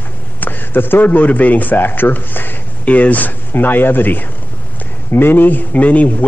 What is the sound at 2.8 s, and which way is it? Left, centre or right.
Speech, left.